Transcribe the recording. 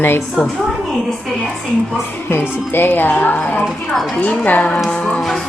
Nanay ko. Soggiorni ed esperienze in posti Si Thea, Alina.